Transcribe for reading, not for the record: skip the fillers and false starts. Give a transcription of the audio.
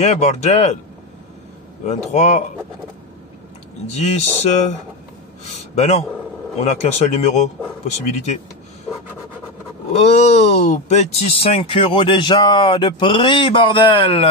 Bien, bordel. 23, 10. Ben non, on n'a qu'un seul numéro. Possibilité. Oh, petit 5 euros déjà de prix, bordel.